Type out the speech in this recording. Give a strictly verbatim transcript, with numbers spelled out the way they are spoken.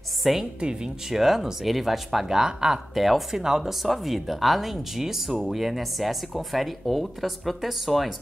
cento e vinte anos, ele vai te pagar até o final da sua vida. Além disso, o I N S S confere outras proteções.